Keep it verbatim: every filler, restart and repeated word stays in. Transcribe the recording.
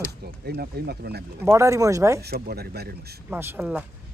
এই না, এই মাত্র নামলো। বর্ডারি মহিষ ভাই? সব বর্ডারি, বাইরের মহিষ। মাশাল্লাহ।